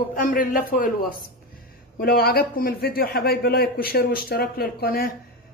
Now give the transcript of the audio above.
وبأمر الله فوق الوصف. ولو عجبكم الفيديو حبايبي like و share واشتراك للقناة.